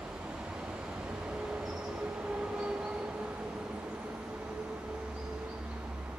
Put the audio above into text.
(no speech)